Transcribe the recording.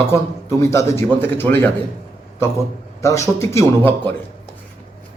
যখন তুমি তাদের জীবন থেকে চলে যাবে, তখন তারা সত্যি কী অনুভব করে?